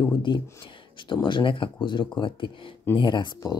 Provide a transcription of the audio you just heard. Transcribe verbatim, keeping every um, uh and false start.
Ljudi, što može nekako uzrokovati neraspoloženje.